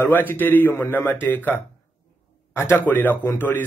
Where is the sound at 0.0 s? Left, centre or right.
Left.